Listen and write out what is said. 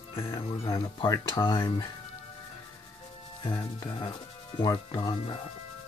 And we're going to part-time and worked on.